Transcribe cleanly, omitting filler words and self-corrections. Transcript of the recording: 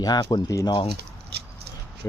ห้าคนพี่น้อง